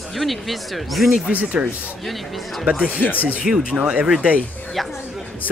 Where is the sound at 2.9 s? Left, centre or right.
Left.